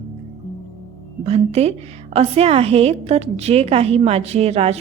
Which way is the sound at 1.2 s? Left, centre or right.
Centre.